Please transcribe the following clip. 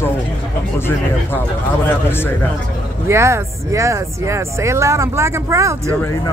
Was in the Apollo. I would have to say that. Yes, yes, yes. Say it loud. I'm black and proud, too. You already know.